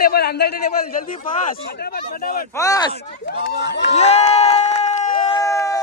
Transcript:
Table, अंदर table, जल्दी, fast fast.